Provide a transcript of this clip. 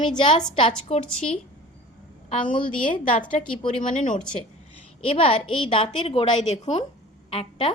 আমি just touch করছি আঙুল দিয়ে, দাঁতটা কি পরিমাণে নড়ছে। এবার এই দাঁতের গোড়ায় দেখুন একটা।